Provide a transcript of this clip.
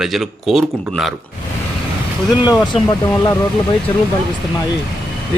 ప్రజలు కోరుకుంటున్నారు. పొదిలిలో వర్షం పడటం వల్ల రోడ్లపై చెరువులు తలపిస్తున్నాయి.